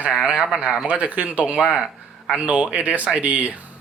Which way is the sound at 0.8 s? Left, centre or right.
Right.